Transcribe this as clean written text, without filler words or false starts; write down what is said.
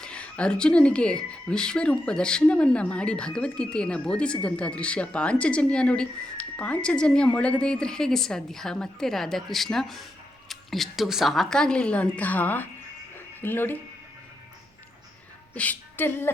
ಅರ್ಜುನನಿಗೆ ವಿಶ್ವರೂಪ ದರ್ಶನವನ್ನು ಮಾಡಿ ಭಗವದ್ಗೀತೆಯನ್ನು ಬೋಧಿಸಿದಂಥ ದೃಶ್ಯ. ಪಾಂಚಜನ್ಯ ನೋಡಿ, ಪಾಂಚಜನ್ಯ ಮೊಳಗದೇ ಇದ್ದರೆ ಹೇಗೆ ಸಾಧ್ಯ? ಮತ್ತು ರಾಧಾಕೃಷ್ಣ ಇಷ್ಟು ಸಾಕಾಗಲಿಲ್ಲ ಅಂತಹ ಇಲ್ಲಿ ನೋಡಿ, ಇಷ್ಟೆಲ್ಲ.